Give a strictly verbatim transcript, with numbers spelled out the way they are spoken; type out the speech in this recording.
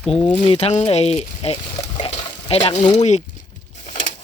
โอ้โหมีทั้งไอ้ไอ้ ไอ้ดักหนูอีก